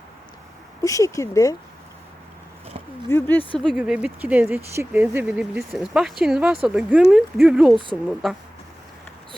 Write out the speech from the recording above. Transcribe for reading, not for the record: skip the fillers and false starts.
Bu şekilde gübre, sıvı gübre bitkilerinize, çiçeklerinize verebilirsiniz. Bahçeniz varsa da gömün, gübre olsun burada.